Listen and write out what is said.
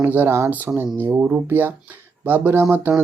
3890 રૂપિયા, બાબરામાં 3.